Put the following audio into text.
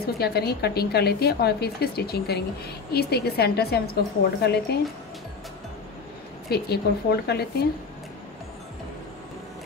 इसको क्या करेंगे, कटिंग कर लेते हैं और फिर इसकी स्टिचिंग करेंगे। इस तरीके सेंटर से हम इसको फोल्ड कर लेते हैं, फिर एक और फोल्ड कर लेते हैं।